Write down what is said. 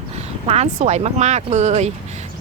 ร้านสวยมากๆเลย